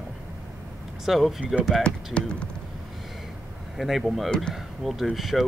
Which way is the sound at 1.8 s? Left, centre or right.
Centre.